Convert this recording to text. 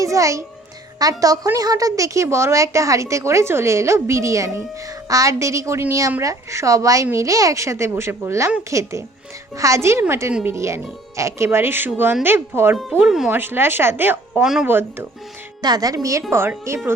যাই। আর তখনই হঠাৎ দেখি বড় একটা হাঁড়িতে করে চলে এলো বিরিয়ানি। আর দেরি করিনি, আমরা সবাই মিলে একসাথে বসে পড়লাম খেতে। হাজির মাটন বিরিয়ানি, একেবারে সুগন্ধে ভরপুর, মশলার সাথে অনবদ্য। দাদার বিয়ের পর এই।